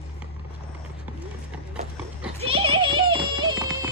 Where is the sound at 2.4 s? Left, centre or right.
Right.